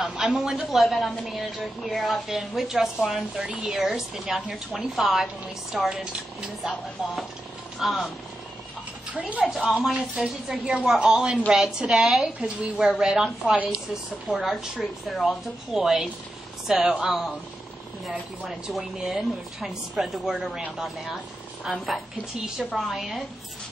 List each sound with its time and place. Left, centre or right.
0.0 s a woman's voice: centre
9.1 s a woman's voice: centre
9.5 s a woman's voice: centre
14.8 s a woman's voice: centre
18.4 s a woman's voice: centre